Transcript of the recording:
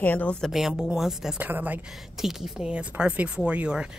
Candles, the bamboo ones, that's kind of like tiki stands, perfect for your